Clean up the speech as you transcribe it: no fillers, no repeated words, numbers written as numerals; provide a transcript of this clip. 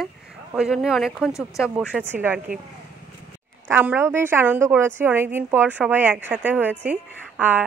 ওই জন্যই অনেকক্ষণ চুপচাপ বসেছিল আর কি। তা আমরাও বেশ আনন্দ করেছি, অনেকদিন পর সবাই একসাথে হয়েছি। আর।